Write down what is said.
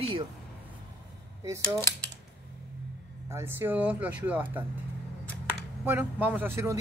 Frío. Eso al CO2 lo ayuda bastante. Bueno, vamos a hacer un